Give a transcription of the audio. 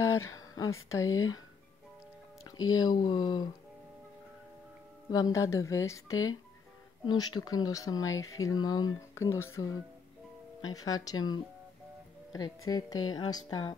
Dar asta e. Eu v-am dat de veste. Nu știu când o să mai filmăm, când o să mai facem rețete. Asta.